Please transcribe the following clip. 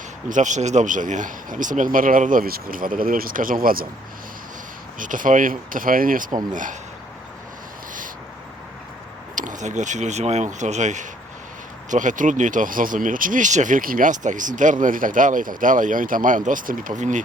Im zawsze jest dobrze, nie? Oni są jak Maryla Rodowicz, kurwa, dogadują się z każdą władzą. Że TVN nie wspomnę. Dlatego ci ludzie mają trochę trudniej to zrozumieć. Oczywiście w wielkich miastach jest internet i tak dalej, i tak dalej. I oni tam mają dostęp i powinni.